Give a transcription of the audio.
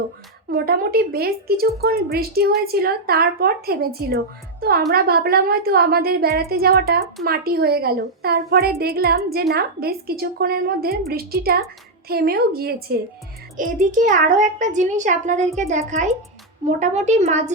মোটামুটি বেশ কিছুক্ষণ বৃষ্টি হয়েছিল, তারপর থেমেছিল। তো আমরা ভাবলাম হয়তো আমাদের বেড়াতে যাওয়াটা মাটি হয়ে গেল। তারপরে দেখলাম যে না, বেশ কিছুক্ষণের মধ্যে বৃষ্টিটা থেমেও গিয়েছে। এদিকে আরও একটা জিনিস আপনাদেরকে দেখাই। মোটামুটি মাঝ।